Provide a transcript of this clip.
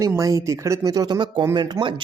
માહિતી ખેડૂત મિત્રો તમે કોમેન્ટમાં.